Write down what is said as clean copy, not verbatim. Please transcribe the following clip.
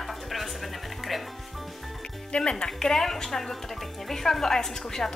A pak teprve se vrhneme na krém. Jdeme na krém, už nám to tady pěkně vychladlo a já jsem zkoušela.